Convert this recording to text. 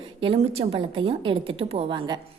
எலுமிச்சம்பழத்தையும் எடுத்துட்டு போவாங்க.